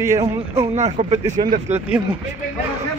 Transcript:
Una competición de atletismo.